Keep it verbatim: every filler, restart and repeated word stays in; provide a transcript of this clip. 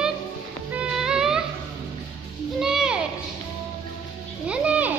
Hah? Ini. Ini.